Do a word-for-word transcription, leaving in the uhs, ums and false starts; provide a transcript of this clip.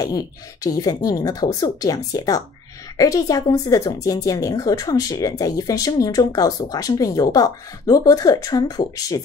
遇。这一份匿名的投诉这样写道。而这家公司的总监兼联合创始人在一份声明中告诉《华盛顿邮报》，罗伯特·川普是。